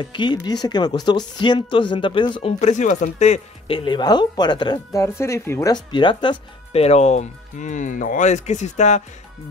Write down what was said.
Aquí dice que me costó 160 pesos, un precio bastante elevado para tratarse de figuras piratas, pero no, es que sí está